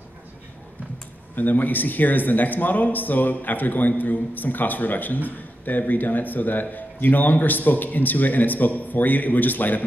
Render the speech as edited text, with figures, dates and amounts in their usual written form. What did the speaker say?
And then what you see here is the next model. So after going through some cost reductions, they have redone it so that you no longer spoke into it and it spoke for you. It would just light up.